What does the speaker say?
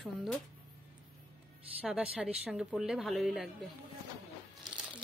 সুন্দর, সাদা শাড়ির সঙ্গে পরলে ভালোই লাগবে।